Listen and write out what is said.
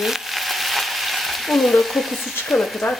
Onun da kokusu çıkana kadar.